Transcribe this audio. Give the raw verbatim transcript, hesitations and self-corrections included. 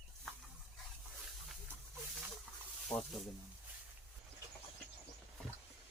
Pause कर देना।